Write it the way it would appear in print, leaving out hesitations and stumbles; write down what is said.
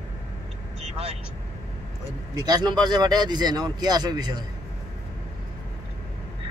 জি ভাই। ওই বিকাশ নম্বর যে পাঠিয়ে দিছেন, এখন কি আসে বিষয়?